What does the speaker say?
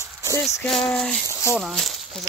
This guy, hold on, because